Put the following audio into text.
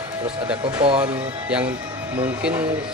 Terus ada klepon yang mungkin.